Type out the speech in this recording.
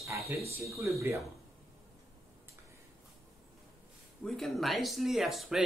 At its equilibrium. We can nicely explain.